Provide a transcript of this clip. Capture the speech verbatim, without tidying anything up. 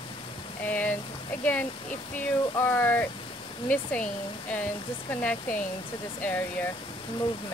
And again, if you are missing and disconnecting to this area, movement.